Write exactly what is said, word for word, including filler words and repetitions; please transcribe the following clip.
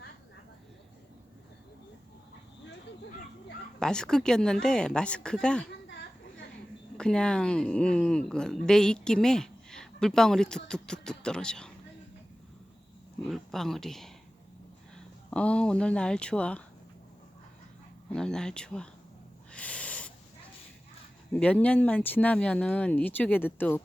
마스크 꼈는데 마스크가 그냥 음, 내 입김에 물방울이 뚝뚝뚝뚝 떨어져. 물방울이. 어, 오늘 날 좋아. 오늘 날 좋아. 몇 년만 지나면은 이쪽에도 또.